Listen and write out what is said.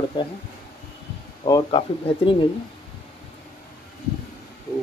पड़ता है और काफ़ी बेहतरीन है ये। तो।